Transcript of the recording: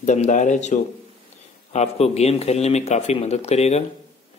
दमदार है, जो आपको गेम खेलने में काफ़ी मदद करेगा।